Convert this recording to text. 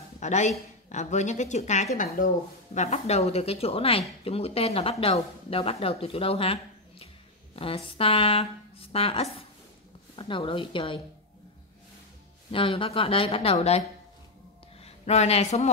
Ở đây với những cái chữ cái trên bản đồ và bắt đầu từ cái chỗ này, chỗ mũi tên là bắt đầu, đâu bắt đầu từ chỗ đâu hả? Star Star S bắt đầu đâu vậy trời? Rồi chúng ta coi đây, bắt đầu đây. Rồi này, số 1.